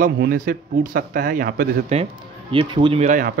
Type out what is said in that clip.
होने से टूट सकता है। यहाँ पे देख सकते हैं ये फ्यूज मेरा यहाँ पे।